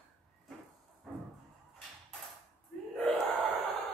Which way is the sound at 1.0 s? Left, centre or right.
Centre.